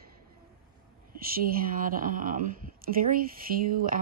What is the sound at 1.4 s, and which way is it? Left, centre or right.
A woman's voice, right.